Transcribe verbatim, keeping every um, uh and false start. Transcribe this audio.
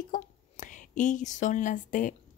Y son las de